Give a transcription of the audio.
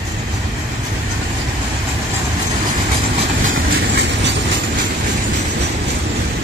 (no speech)